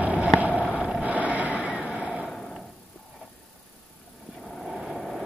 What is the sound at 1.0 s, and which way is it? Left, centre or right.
Vehicle, right.